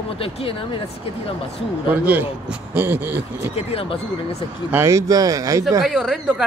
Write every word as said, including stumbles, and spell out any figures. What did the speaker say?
Como tu esquina, mira, sí que tiran basura. ¿Por qué? Loco. Sí que tiran basura en esa esquina. Ahí está, ahí está. Eso Calle horrendo.